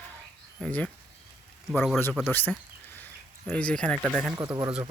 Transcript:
এই যে বড় বড় ঝোপা ধরছে। এই যে এখানে একটা দেখেন কত বড় ঝোপা।